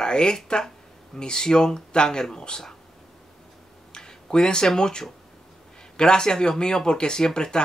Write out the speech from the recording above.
Esta misión tan hermosa. Cuídense mucho. Gracias, Dios mío, porque siempre estás.